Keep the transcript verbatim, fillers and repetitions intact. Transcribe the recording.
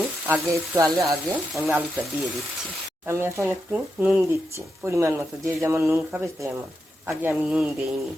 আগে একটু আলু আগে আমি আলুটা দিয়ে দিচ্ছি। আমি এখন একটু নুন দিচ্ছি পরিমাণ মতো, যে যেমন নুন খাবে তেমন। আগে আমি নুন দেইনি।